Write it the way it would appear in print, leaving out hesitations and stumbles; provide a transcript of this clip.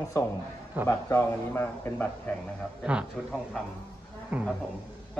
ส่งบัตรจองอันนี้มาเป็นบัตรแข่งนะครับเป็นชุดทองคำครับผม